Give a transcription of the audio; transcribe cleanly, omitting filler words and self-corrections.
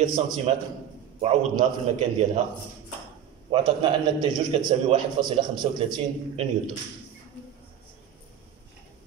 سنتيمتر وعوضنا في المكان ديالها، وعطاتنا أن T2 كتساوي 1.35 نيوتن.